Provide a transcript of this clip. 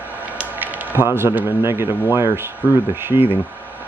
Positive and negative wires through the sheathing.